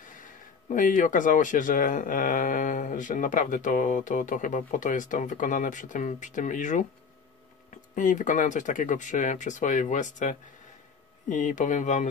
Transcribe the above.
No i okazało się, że naprawdę to chyba po to jest tam wykonane przy tym Iżu. I wykonałem coś takiego przy swojej WSC i powiem wam,